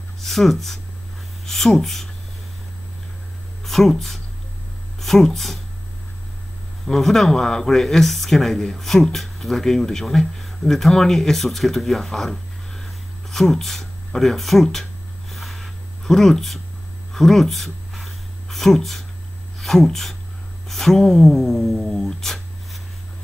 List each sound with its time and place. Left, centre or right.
0.2 s speech: centre
3.6 s speech: centre
6.9 s speech: centre
15.3 s a sound: centre
19.6 s speech: centre